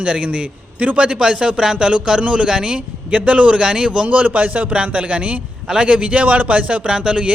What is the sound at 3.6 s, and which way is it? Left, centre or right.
Speech, right.